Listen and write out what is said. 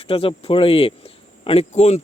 कष्टाचं फळ आहे आणि कोण.